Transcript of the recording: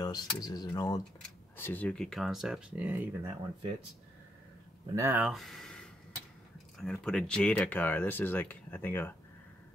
This is an old Suzuki Concept. Yeah, even that one fits. But now I'm gonna put a Jada car. This is like, I think a